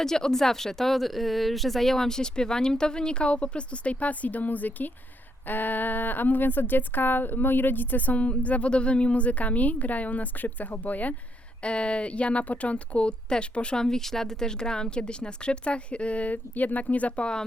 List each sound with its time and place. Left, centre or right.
0.0 s speech: centre; by 11.1 s left
11.6 s speech: left
13.8 s speech: centre; by 17.2 s left